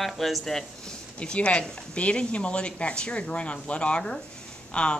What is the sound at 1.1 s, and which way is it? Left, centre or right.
Speech, left.